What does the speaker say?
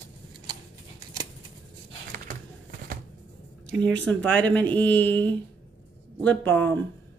And here's some vitamin E lip balm.